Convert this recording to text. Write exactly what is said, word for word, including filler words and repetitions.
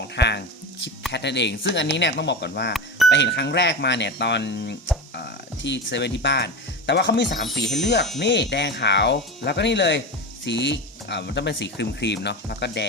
ทาง KitKat นั่นเอง ซึ่งอันนี้เนี่ยต้องบอกก่อนว่าไปเห็นครั้งแรกมาเนี่ยตอน เออที่เซเว่นที่บ้าน แต่ว่าเขามี สาม สีให้เลือกนี่แดงขาว แล้วก็นี่เลยสีเอ่อมันต้องเป็นสีครีมครีมๆเนาะแล้วก็แด